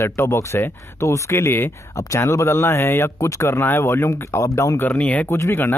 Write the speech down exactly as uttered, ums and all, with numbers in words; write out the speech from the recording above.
Set top box है तो उसके लिए अब चैनल बदलना है या कुछ करना है, volume up down करनी है, कुछ भी करना है।